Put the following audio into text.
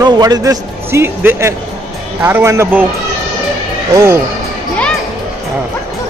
No, what is this? See the arrow and the bow. Oh. Yeah.